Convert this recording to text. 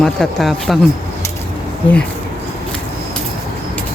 Matatapang. Yan.